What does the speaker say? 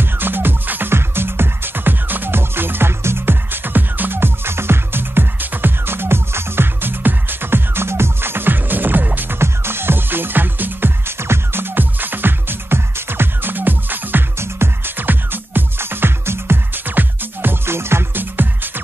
Ich gehe tanzen. Ich gehe tanzen. Ich gehe tanzen.